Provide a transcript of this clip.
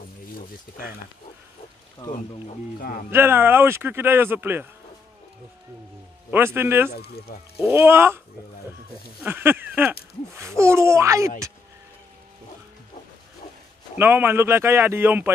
You use this to kind of calm down the bees. General, I wish cricket I used to play. West Indies? What? Full white. No man, look like I had the umpire.